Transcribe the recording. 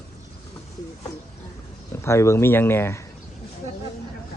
พาไปเบิ่งมีหยังแหน่